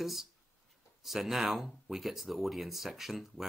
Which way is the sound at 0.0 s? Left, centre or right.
Centre.